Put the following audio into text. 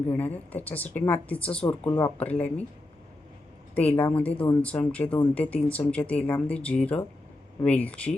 घेणार आहे. त्याच्यासाठी मातीचं सोरकुल वापरलं आहे मी. तेलामध्ये 2 चमचे, 2 ते 3 चमचे तेलामध्ये जिरं, वेलची.